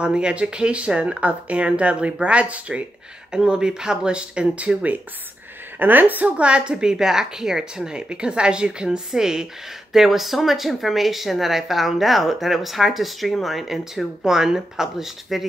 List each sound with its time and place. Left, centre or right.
0.0 s a woman's voice: centre
5.8 s a woman's voice: right; by 15.4 s centre